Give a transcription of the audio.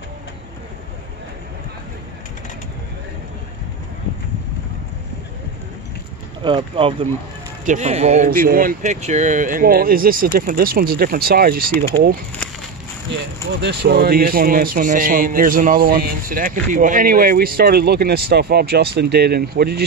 Of the different rolls. It'd be one picture. And then, well, is this a different? This one's a different size. You see the hole? Yeah. Well, this one, so these one, this one, this one. Here's another one. So that could be. Well, anyway, we started looking this stuff up. Justin did, and what did you